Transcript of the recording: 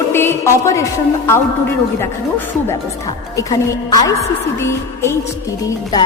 ওটি, অপারেশন, আউটডোরে রোগী দেখানোর সুব্যবস্থা। এখানে আইসিসিডি, এইচডিডি।